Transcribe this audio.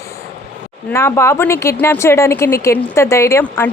నా బాబుని కిడ్నాప్ చేయడానికి నీకెంత ధైర్యం?